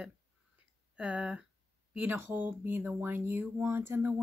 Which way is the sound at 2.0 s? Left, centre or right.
Right.